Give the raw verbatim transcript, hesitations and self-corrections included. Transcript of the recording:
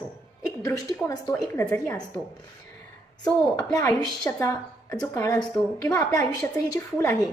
एक दृष्टिकोन असतो, एक नजरिया असतो. सो आपल्या आयुष्याचा जो काळ असतो किंवा आपल्या आयुष्याचं हे जे फूल आहे.